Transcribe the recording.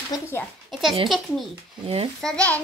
Put it here. It says kick me. Yeah. So then.